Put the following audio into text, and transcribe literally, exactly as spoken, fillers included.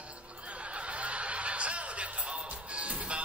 So deck the halls with